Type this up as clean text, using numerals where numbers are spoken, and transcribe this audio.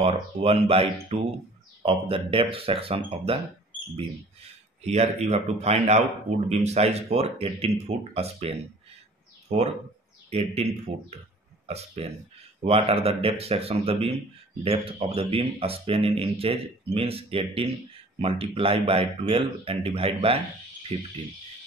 Or 1 by 2 of the depth section of the beam. Here you have to find out wood beam size for 18 foot span. For 18 foot span. What are the depth section of the beam? Depth of the beam span in inches means 18 multiply by 12 and divide by 15.